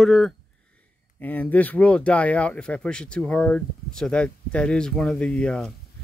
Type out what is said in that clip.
And this will die out if I push it too hard. So that is one of the